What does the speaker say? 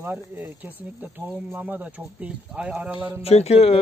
Kesinlikle tohumlama da çok değil. Ay aralarında Çünkü